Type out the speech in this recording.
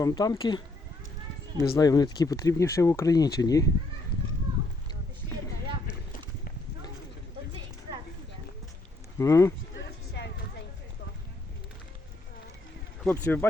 Вам танки. Не знаю, вони такі потрібні ще в Україні чи ні. М? Хлопці, ви